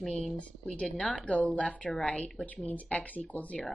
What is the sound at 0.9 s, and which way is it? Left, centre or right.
Speech, left.